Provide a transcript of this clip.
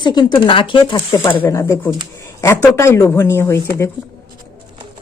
সে কিন্তু না খেয়ে থাকতে পারবে না। দেখুন এতটাই লোভনীয় হয়েছে, দেখুন।